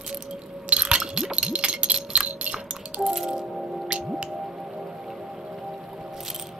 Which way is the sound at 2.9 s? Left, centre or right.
Right.